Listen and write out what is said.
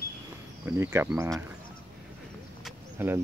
วันนี้กลับมา